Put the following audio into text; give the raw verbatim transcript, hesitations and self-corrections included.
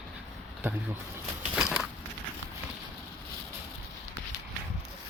Tää niinku.